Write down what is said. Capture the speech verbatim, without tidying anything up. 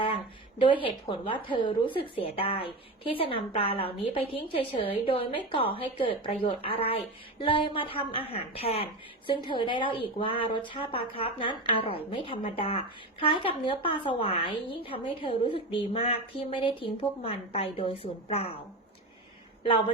ง โดยเหตุผลว่าเธอรู้สึกเสียดายที่จะนำปลาเหล่านี้ไปทิ้งเฉยๆ โดยไม่ก่อให้เกิดประโยชน์อะไร เลยมาทำอาหารแทน ซึ่งเธอได้เล่าอีกว่ารสชาติปลาคาร์ฟนั้นอร่อยไม่ธรรมดา คล้ายกับเนื้อปลาสวาย ยิ่งทำให้เธอรู้สึกดีมากที่ไม่ได้ทิ้งพวกมันไปโดยสูญเปล่า เหล่า